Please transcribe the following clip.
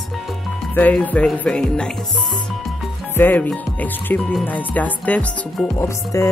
Very, very, very nice. Very extremely nice. There are steps to go upstairs.